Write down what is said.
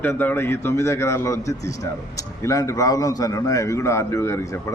అంతా కూడా ఈ 9 ఎకరాల నుంచి తీసినారు. ఇలాంటి ప్రాబ్లమ్స్ అన్ని ఉన్నాయి. అవి కూడా ఆర్డీఓ గారికి చెప్పడం.